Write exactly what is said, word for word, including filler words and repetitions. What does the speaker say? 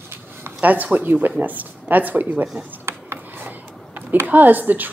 That's what you witnessed. That's what you witnessed. Because the